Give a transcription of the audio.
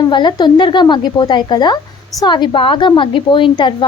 వల్ల తొందరగా మగ్గిపోతాయి కదా. సో అవి బాగా మగ్గిపోయిన తర్వాత.